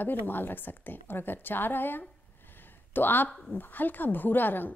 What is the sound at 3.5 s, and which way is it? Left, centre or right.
Speech, left.